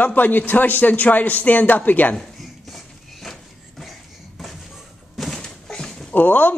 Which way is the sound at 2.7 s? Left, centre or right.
Centre.